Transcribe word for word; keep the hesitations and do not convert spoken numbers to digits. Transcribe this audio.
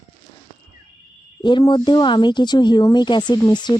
এর মধ্যেও আমি কিছু হিউমিক অ্যাসিড মিশ্রিত।